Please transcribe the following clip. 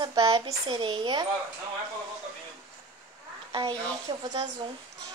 Barbie sereia. Não é pra lavar o cabelo. Aí que eu vou dar zoom.